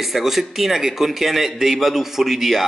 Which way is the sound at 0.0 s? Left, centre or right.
Centre.